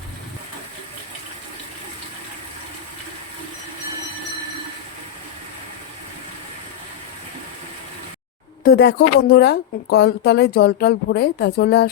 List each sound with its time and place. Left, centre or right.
8.6 s a woman's voice: left